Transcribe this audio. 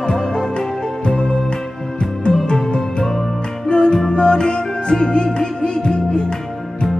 눈물인지.